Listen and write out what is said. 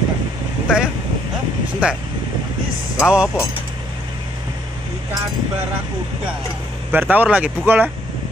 Entek ya? Hah? Entek. Habis. Lawa apa? Ikan barakuda. Bar tawur lagi, buka lah.